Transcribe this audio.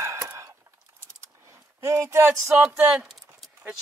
Ain't that something? It